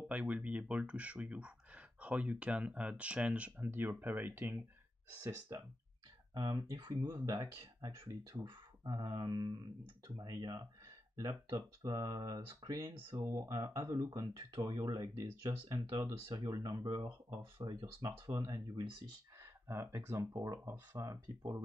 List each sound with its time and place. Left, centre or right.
0.1 s speech: centre
5.2 s speech: right
6.3 s speech: right
7.0 s speech: right
8.5 s a sound: right
10.0 s speech: right
11.1 s speech: right
11.8 s speech: right
15.9 s speech: right
19.4 s speech: right
20.2 s speech: right
21.4 s speech: right